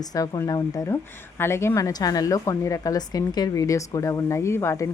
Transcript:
Miss అవ్వకుండా ఉంటారు. అలాగే మన ఛానల్లో కొన్ని రకాల skin care videos కూడా ఉన్నాయి. వాటిని.